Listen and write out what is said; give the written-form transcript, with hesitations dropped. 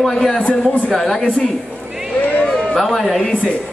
Aquí a hacer música, ¿verdad que sí? Vamos allá, y dice.